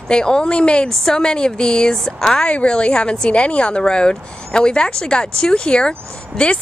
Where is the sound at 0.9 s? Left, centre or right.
Centre.